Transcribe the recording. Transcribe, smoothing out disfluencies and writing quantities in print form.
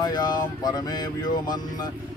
యాం పరమే వ్యోమన్.